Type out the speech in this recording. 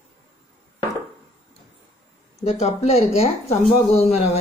இந்த கப்பில் இருக்க சம்பா கோதுமை ரவை.